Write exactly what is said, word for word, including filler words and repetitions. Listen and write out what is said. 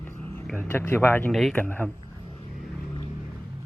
ก็จักสิว่าจั่งใดกันนะครับ